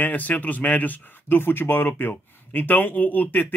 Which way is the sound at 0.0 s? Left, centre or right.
Left.